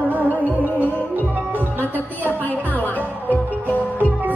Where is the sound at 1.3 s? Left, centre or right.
Right.